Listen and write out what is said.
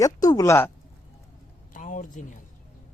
এতগুলা। তা অরিজিনাল।